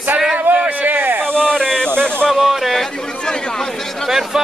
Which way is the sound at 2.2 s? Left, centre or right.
Centre.